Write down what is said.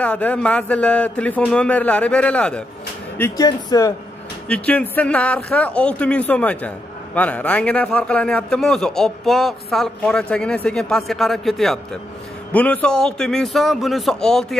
Manzili, telefon nomerlari beriladi. Ikkinchisi narxi 6000 so'm ekan. Mana rangidan farqlanyaptimi o'zi? Oppoq, sal qorachagina sekin pastga qarab ketyapti. Bunisi 6000 so'm, bunisi 6.